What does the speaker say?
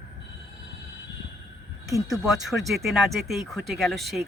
কিন্তু বছর যেতে না যেতেই ঘটে গেল সেই।